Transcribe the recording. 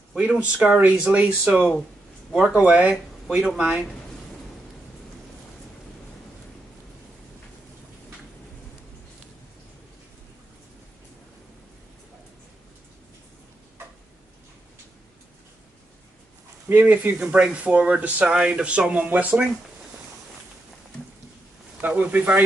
We don't scare easily, so work away. We don't mind. Maybe if you can bring forward the sound of someone whistling, that would be very